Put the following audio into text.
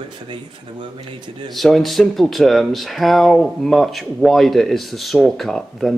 For the work we need to do. So in simple terms, how much wider is the Sawcut than